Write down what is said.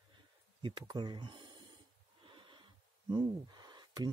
И покажу. Ну, в принципе.